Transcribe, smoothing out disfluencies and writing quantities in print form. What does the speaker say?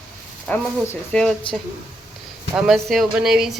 આમાં શું છે? સેવ જ છે. આમાં સેવ બનાવી છે.